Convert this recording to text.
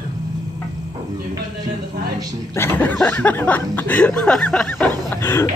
You're putting it in the pipe?